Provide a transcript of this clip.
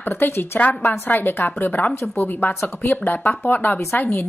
ប្រទេសជាច្រើនបានស្រែកដោយការព្រួយបារម្ភចំពោះវិបត្តិសុខភាពដែលប៉ះពាល់ដល់វិស័យនា